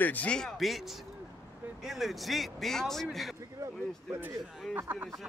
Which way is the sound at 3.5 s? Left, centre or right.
Right.